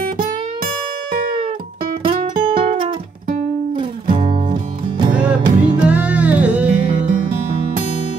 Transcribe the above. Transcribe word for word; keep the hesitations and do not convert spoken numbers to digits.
Happiness.